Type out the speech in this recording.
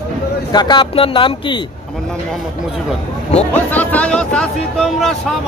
কাকা, আপনার নাম কি? আমার নাম মোহাম্মদ মুজিবুর। ও চাচা ও চাচি তোমরা সব।